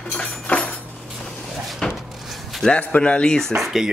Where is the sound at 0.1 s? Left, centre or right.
Left.